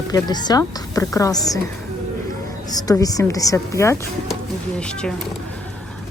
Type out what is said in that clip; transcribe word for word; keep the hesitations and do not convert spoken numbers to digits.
п'ятдесят, прикраси сто вісімдесят п'ять, є ще.